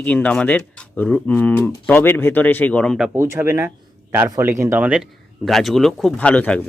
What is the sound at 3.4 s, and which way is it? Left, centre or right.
A man's voice, right.